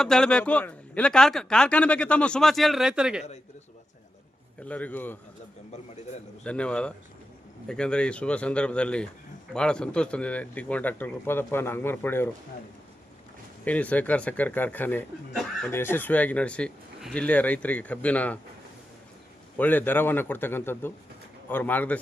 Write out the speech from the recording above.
ಹೇಳಬೇಕು. ಇಲ್ಲ ಕಾರ್ಖಾನೆ ಬಗ್ಗೆ ತಮ್ಮ ಶುಭಾಶಯ ಹೇಳಿ ರೈತರಿಗೆ. ಎಲ್ಲರಿಗೂ ಧನ್ಯವಾದ. ಯಾಕೆಂದರೆ ಈ ಶುಭ ಸಂದರ್ಭದಲ್ಲಿ ಭಾಳ ಸಂತೋಷ ತಂದಿದೆ. ದಿಗ್ವಾನ್ ಡಾಕ್ಟರ್ ಗುರುಪಾದಪ್ಪ ನಾಗಮಾರಪಳ್ಳಿಯವರು ಏನು ಈ ಸಹಕಾರ ಸಕ್ಕರೆ ಕಾರ್ಖಾನೆ ಒಂದು ಯಶಸ್ವಿಯಾಗಿ ನಡೆಸಿ ಜಿಲ್ಲೆಯ ರೈತರಿಗೆ ಕಬ್ಬಿನ ಒಳ್ಳೆಯ ದರವನ್ನು ಕೊಡ್ತಕ್ಕಂಥದ್ದು ಅವರ ಮಾರ್ಗದರ್ಶನ.